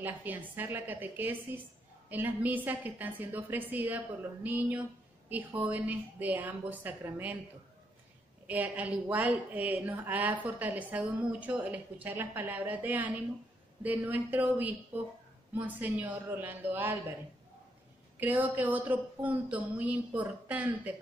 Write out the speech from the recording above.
El afianzar la catequesis en las misas que están siendo ofrecidas por los niños y jóvenes de ambos sacramentos. Al igual, nos ha fortalecido mucho el escuchar las palabras de ánimo de nuestro obispo, Monseñor Rolando Álvarez. Creo que otro punto muy importante.